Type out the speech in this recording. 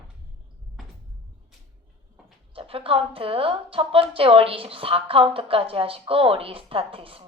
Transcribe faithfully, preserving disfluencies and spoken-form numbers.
자, full count 첫 번째 월 이십사 카운트까지 하시고 restart 있습니다.